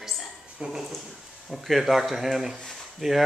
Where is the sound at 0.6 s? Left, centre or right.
Right.